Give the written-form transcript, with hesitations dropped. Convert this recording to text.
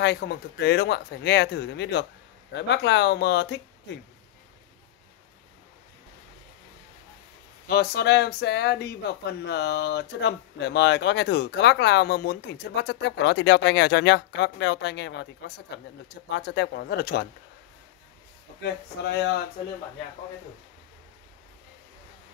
Hay không bằng thực tế đúng không ạ? Phải nghe thử thì mới biết được. Đấy, bác nào mà thích thỉnh. Rồi sau đây em sẽ đi vào phần chất âm để mời các bác nghe thử. Các bác nào mà muốn thỉnh chất bass chất tép của nó thì đeo tai nghe cho em nhá. Các bác đeo tai nghe vào thì các bác sẽ cảm nhận được chất bass chất tép của nó rất là chuẩn. Ok, sau đây em sẽ lên bản nhạc các bác nghe thử.